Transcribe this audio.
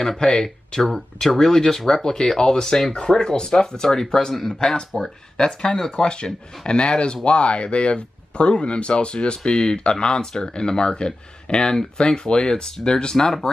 Going to pay to really just replicate all the same critical stuff that's already present in the Passport? That's kind of the question. And that is why they have proven themselves to just be a monster in the market. And thankfully, they're just not a brand.